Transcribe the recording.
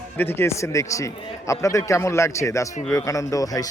থেকে এসেছেন দেখছি, আপনাদের কেমন লাগছে দাসপুর বিবেকানন্দ হাই?